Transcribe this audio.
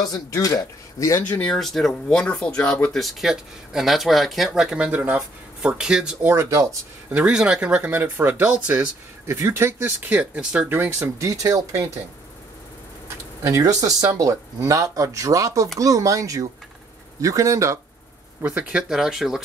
Doesn't do that. The engineers did a wonderful job with this kit, and that's why I can't recommend it enough for kids or adults. And the reason I can recommend it for adults is if you take this kit and start doing some detail painting, and you just assemble it, not a drop of glue, mind you, you can end up with a kit that actually looks